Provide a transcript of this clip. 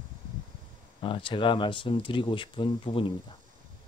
제가 말씀드리고 싶은 부분입니다.